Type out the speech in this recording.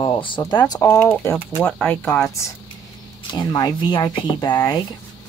So that's all of what I got in my VIP bag.